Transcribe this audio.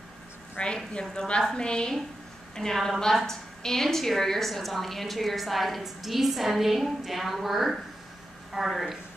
Right? You have the left main, and now the left anterior, so it's on the anterior side, it's descending downward artery.